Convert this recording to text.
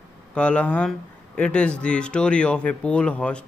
Callahan. It is the story of a pool.